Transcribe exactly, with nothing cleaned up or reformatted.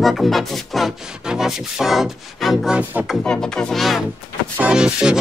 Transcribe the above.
Welcome back to play. And this episode, I'm going to the computer because I am. So you see.